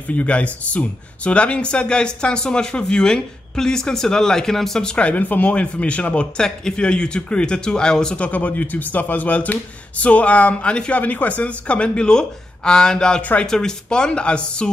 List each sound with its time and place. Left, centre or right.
0.1 s speech: left; by 4.9 s centre
4.9 s speech: left
8.2 s speech: left